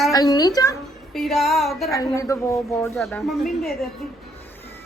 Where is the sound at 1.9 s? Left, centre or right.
Centre.